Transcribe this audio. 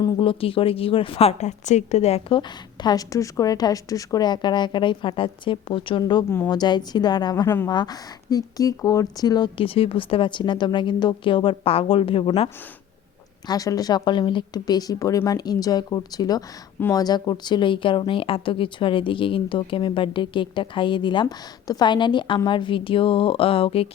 গুলো কী করে কী করে ফাটাচ্ছে একটু দেখো, ঠাস ঠুস করে ঠাস ঠুস করে একারা একারাই ফাটাচ্ছে, প্রচণ্ড মজাই ছিল। আর আমার মা কী করছিল কিছুই বুঝতে পারছি না, তোমরা কিন্তু কেউ আবার পাগল ভেবো না। আসলে সকলে মিলে একটু বেশি পরিমাণ এনজয় করছিল, মজা করছিল, এই কারণেই এত কিছু। আর এদিকে কিন্তু ওকে আমি বার্থডে কেকটা খাইয়ে দিলাম। তো ফাইনালি আমার ভিডিও ওকে।